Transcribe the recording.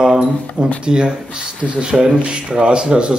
Und diese Scheidenstraße, also